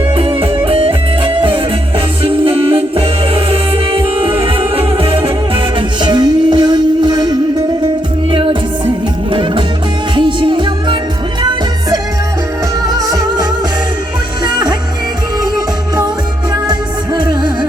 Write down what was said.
10년만 돌려주세요. 한 10년만 돌려주세요. 한 10년만 돌려주세요. 못다한 얘기 못다한 사랑.